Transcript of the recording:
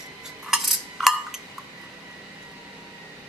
(no speech)